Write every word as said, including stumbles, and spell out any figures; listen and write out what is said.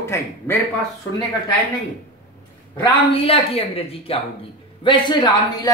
उठाइए, मेरे पास सुनने का टाइम नहीं है। रामलीला की अंग्रेजी क्या होगी? वैसे रामलीला।